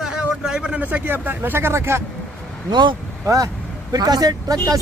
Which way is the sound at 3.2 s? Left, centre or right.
Right.